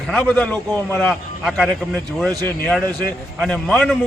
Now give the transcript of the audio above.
ઘણા બધા લોકો અમારા આ કાર્યક્રમને જોવે છે, નિહાળે છે અને મન.